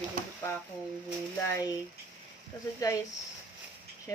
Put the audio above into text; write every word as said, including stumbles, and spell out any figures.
Bumili pa akong gulay. Kasi guys,